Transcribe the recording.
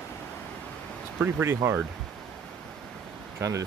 It's pretty, pretty hard. Trying to